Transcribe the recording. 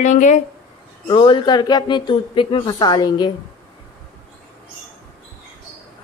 लेंगे, रोल करके अपनी टूथपिक में फंसा लेंगे।